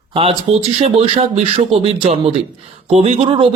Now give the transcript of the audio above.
আজ 25শে বৈশাখ বিশ্বকবির জন্মদিন। কবিগুরু।